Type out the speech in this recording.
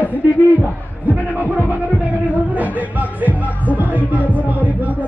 Sindikita zimene mafuna kupanga tudakanisa zina. Kufuna chitire funa.